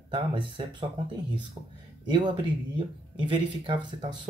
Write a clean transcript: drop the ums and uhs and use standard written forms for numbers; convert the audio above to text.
Tá? Mas isso é por sua conta em risco. Eu abriria e verificava se está.